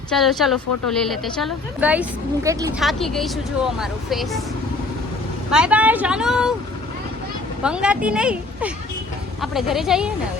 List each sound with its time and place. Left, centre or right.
0.1 s a woman's voice: centre
2.8 s a woman's voice: centre
5.5 s a woman's voice: centre
7.6 s a woman's voice: centre